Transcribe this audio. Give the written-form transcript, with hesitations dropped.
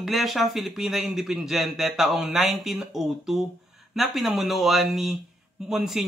Iglesia Filipina Independiente taong 1902 na pinamunuan ni Mons.